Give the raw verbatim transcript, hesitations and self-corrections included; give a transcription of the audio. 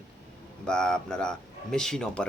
বা আপনারা machine operator.